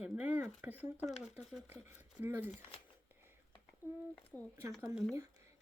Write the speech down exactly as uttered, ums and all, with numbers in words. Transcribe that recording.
맨 앞에 손가락을 딱 이렇게 눌러주세요. 꾹꾹. 잠깐만요.